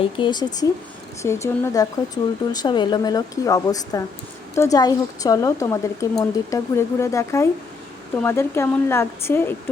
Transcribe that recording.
বাইকে এসেছি, সেই জন্য দেখো চুল টুল সব এলোমেলো, কি অবস্থা। তো যাই হোক, চলো তোমাদেরকে মন্দিরটা ঘুরে ঘুরে দেখাই। তোমাদের কেমন লাগছে একটু।